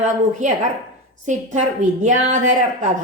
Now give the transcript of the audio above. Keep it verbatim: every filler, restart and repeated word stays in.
ഗുഹ്യകർ സിദ്ധർ വിദ്യാധരർ തഥാ.